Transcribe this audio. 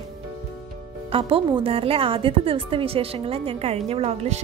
അപ്പോൾ മൂന്നാറിലെ ആദ്യത്തെ ദിവസത്തെ വിശേഷങ്ങൾ ഞാൻ കഴിഞ്ഞ വ്ളോഗിൽ